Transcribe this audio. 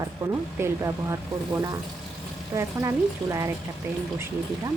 আর কোনো তেল ব্যবহার করব না। তো এখন আমি চুলায় আরেকটা প্যান বসিয়ে দিলাম।